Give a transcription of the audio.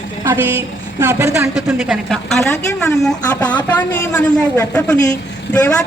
అది బురద అంటుతుంది కనుక. అలాగే మనము ఆ పాపాన్ని మనము ఒప్పుకుని దేవా.